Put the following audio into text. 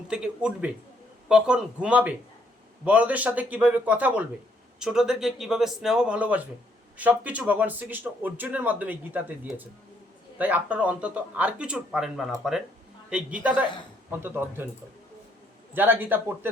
থেকে উঠবে, কখন ঘুমাবে, বড়দের সাথে কিভাবে কথা বলবে, ছোটদেরকে কিভাবে স্নেহ ভালোবাসবে, সবকিছু ভগবান শ্রীকৃষ্ণ অর্জুনের মাধ্যমে গীতাতে দিয়েছেন। তাই আপনারা অন্তত আর কিছু পারেন বা না পারেন, এই গীতাটা অন্তত অধ্যয়ন করেন। যারা গীতা পড়তে